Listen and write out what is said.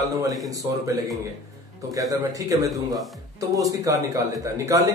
दूंगा लेकिन 100 रुपए लगेंगे। तो कहता है मैं ठीक है मैं दूंगा। तो वो उसकी कार निकाल लेता है। निकालने